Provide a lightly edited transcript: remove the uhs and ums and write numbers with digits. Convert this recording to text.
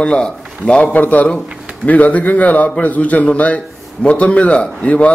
వల్ల లాభపడతారు. మీరు అధికంగా లాభపడే సూచనలు ఉన్నాయి. మొత్తం మీద ఈ వారం.